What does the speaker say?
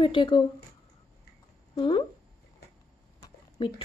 बेटे को? मिट्ठू।